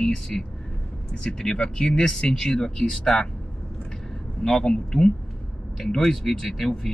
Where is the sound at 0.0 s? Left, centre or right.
Centre.